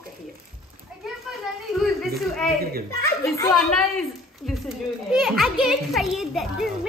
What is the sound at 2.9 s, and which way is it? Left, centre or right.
A child's voice, centre.